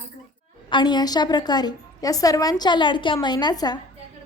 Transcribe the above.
आणि अशा प्रकारे या सर्वांच्या लाडक्या मैनाचा.